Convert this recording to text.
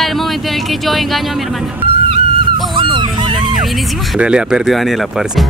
El momento en el que yo engaño a mi hermana. Oh, no, no, no, la niña viene encima. En realidad perdió a Daniela, parce.